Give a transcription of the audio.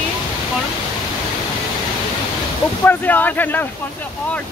ऊपर से और ठंडा, ऊपर से और।